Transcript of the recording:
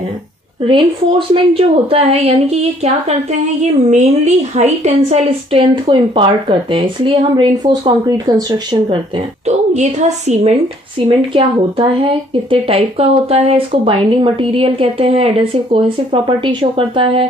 हैं। रेनफोर्समेंट जो होता है, यानी कि ये क्या करते हैं, ये mainly high tensile strength को इम्पार्ट करते हैं, इसलिए हम reinforce concrete construction करते हैं। तो ये था सीमेंट। सीमेंट क्या होता है, कितने टाइप का होता है, इसको बाइंडिंग मटेरियल कहते हैं, adhesive cohesive property show करता है।